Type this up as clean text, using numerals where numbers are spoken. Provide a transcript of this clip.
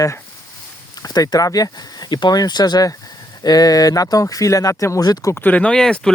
W tej trawie i powiem szczerze, na tą chwilę, na tym użytku, który no jest tu.